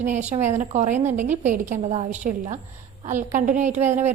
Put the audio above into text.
ശേഷം വേദന കുറയുന്നുണ്ടെങ്കിൽ പേടിക്കേണ്ടത് ആവശ്യമില്ല. കണ്ടിന്യൂ ആയിട്ട് വേദന.